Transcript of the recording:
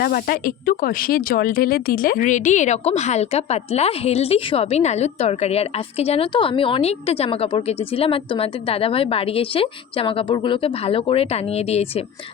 বাটা একটু কষিয়ে জল ঢেলে দিলে রেডি এরকম হালকা পাতলা হেলদি সয়াবিন আলুর তরকারি। আর আজকে জানো তো আমি অনেকটা জামা কাপড় কেচেছিলাম, আর তোমাদের দাদাভাই বাড়ি এসে জামা কাপড়গুলোকে ভালো করে টানিয়ে দিয়েছে।